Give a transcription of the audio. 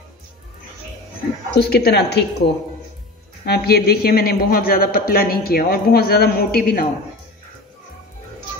उसकी तरह थिक हो। आप ये देखिए, मैंने बहुत ज़्यादा पतला नहीं किया और बहुत ज़्यादा मोटी भी ना हो।